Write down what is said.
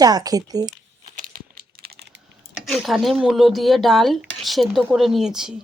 চা খেতে। এখানে মূলো দিয়ে ডাল সেদ্ধ করে নিয়েছি।